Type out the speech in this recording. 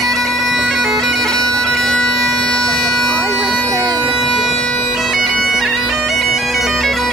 Irishman!